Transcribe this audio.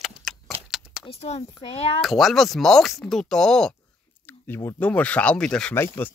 Ist doch ein Pferd. Karl, was machst denn du da? Ich wollte nur mal schauen, wie das schmeckt, was.